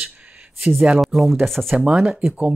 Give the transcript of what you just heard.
fizeram ao longo dessa semana e como